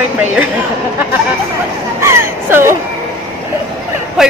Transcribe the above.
Prayer. So, hoy.